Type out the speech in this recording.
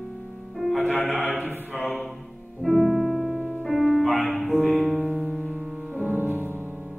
Hat er eine alte Frau weinen sehen.